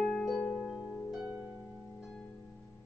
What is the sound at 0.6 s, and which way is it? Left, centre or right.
Music, centre.